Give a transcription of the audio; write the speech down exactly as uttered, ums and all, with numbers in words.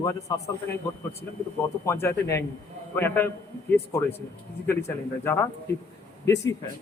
দু হাজার সাত সাল থেকে আমি ভোট করছিলাম, কিন্তু গত পঞ্চায়েতে নেয়নি এবং একটা কেস করেছে ফিজিক্যালি চ্যালেঞ্জ যারা ঠিক বেশি।